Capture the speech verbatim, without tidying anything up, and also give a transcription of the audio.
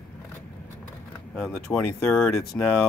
On the twenty-third, it's now